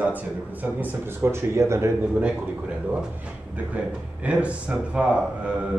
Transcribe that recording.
Dakle, sad nisam preskočio jedan red, nego nekoliko redova. Dakle, R sa dva